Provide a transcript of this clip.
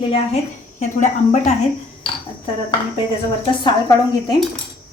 आहेत, ह्या थोड्या आंबट आहेत. तर आता मी पहिले त्याचा वरचा साल काढून घेते.